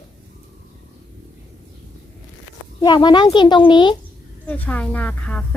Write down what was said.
อยากมานั่งกินตรงนี้ ชายนาคาเฟ